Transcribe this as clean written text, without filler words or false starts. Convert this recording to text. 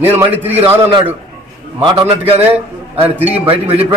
నేను మళ్ళీ తిరిగి రానన్నాడు. మాట అన్నట్టుగానే ఆయన తిరిగి బయటికి వెళ్ళిపోయాడు.